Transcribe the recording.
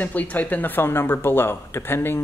Simply type in the phone number below. Depending